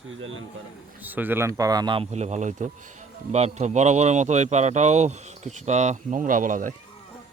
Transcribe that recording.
Switzerland পাড়া নাম হলে ভালো হতো, বাট বরাবরের মতো এই পাড়াটাও কিছুটা নোংরা বলা যায়।